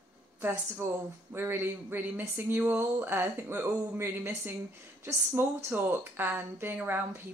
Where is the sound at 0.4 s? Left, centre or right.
Right.